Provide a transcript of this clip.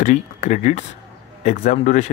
3 credits. Exam duration.